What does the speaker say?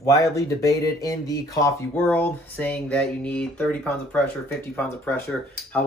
Widely debated in the coffee world, saying that you need 30 pounds of pressure, 50 pounds of pressure.